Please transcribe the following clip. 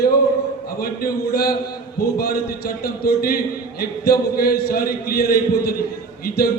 అవన్నీ కూడా భూభారతి చట్టంతో ఎక్దమ్ ఒకేసారి క్లియర్ అయిపోతుంది. ఇంతకు.